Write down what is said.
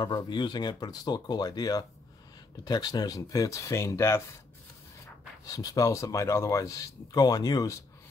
Remember of using it, but it's still a cool idea. Detect Snares and Pits, Feign Death, some spells that might otherwise go unused.